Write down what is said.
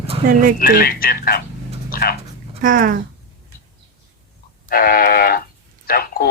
เน้นเลข เน้นเลข7ครับ ครับ ค่ะ จับคู่